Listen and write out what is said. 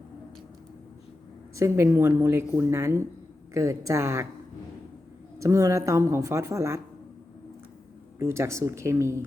ซึ่งเป็นมวลโมเลกุลนั้นเกิดจาก จำนวนอะตอมของฟอสฟอรัส ดูจากสูตรเคมี